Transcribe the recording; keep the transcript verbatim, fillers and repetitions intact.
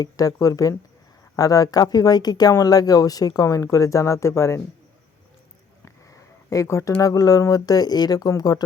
লাইকটা করবেন। আর কাফি ভাইকে কেমন লাগে অবশ্যই কমেন্ট করে জানাতে পারেন। এই ঘটনাগুলোর মধ্যে এইরকম ঘটনা।